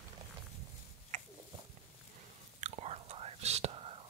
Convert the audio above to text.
Or lifestyle.